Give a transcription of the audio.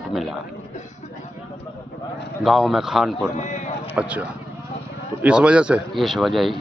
मिला गांव में, खानपुर में। अच्छा, तो इस वजह से? इस वजह।